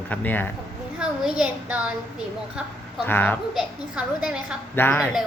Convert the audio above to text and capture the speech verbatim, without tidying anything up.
ครับเนี่ย ผมกินข้าวมื้อเย็นตอนสี่โมงครับ ผม ครับ ขอพูดแบบฮิคารุได้ไหมครับ ได้ เร็ว